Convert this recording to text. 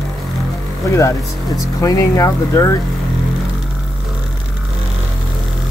Look at that, it's cleaning out the dirt.